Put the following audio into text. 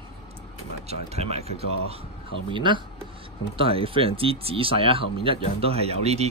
咁啊，再睇埋佢個後面啦，咁都係非常之仔細啊！後面一樣都係有呢啲。